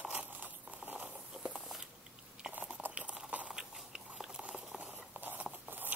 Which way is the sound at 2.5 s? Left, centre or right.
Right.